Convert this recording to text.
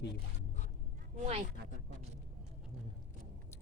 ปีวัน ห่วย